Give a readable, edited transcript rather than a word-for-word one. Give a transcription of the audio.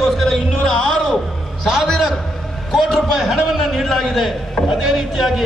206,000 ಕೋಟಿ ರೂಪಾಯಿ ಹಣವನ್ನು ನೀಡಲಾಗಿದೆ. ಅದೇ ರೀತಿಯಾಗಿ.